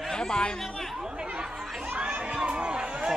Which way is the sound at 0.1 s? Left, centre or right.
Centre.